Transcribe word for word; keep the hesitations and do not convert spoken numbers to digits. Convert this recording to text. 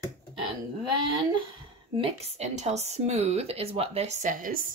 And then mix until smooth is what this says.